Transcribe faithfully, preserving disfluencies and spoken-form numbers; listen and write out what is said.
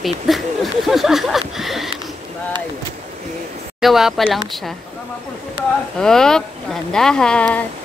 Pit. Bye. Gawa pa lang siya. Hop, dandahan.